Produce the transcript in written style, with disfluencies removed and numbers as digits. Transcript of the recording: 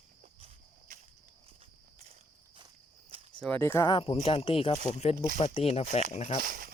สวัสดีครับ ผมจานตี้ครับผม Facebook ปาร์ตี้นาแฝกนะครับ